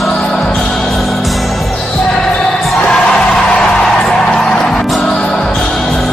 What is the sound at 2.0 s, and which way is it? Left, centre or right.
Basketball bounce, centre.